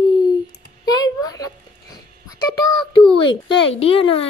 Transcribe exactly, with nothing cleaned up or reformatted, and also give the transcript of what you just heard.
Hey, what, what the dog doing? Hey, do you know?